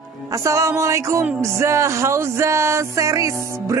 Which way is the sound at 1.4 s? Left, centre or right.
Right.